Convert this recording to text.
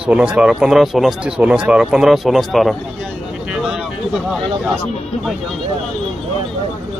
16 17، 15 16 16 17، 15 16 17۔